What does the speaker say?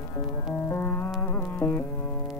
(no speech)